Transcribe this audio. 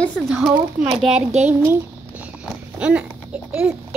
This is Hulk my dad gave me, and